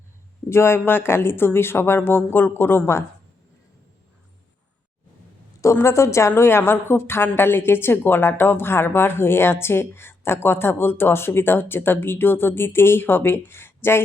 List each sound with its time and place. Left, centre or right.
0.5 s a woman's voice: left
5.7 s a woman's voice: left